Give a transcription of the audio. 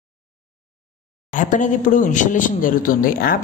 App అనేది ఇప్పుడు installation జరుగుతుంది. యాప్.